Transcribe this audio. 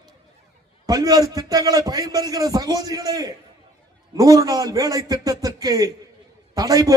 பல்வேறு திட்டங்களை பயன்பெறுகிற சகோதரிகளே, 100 நாள் வேலை திட்டத்திற்கு தடை.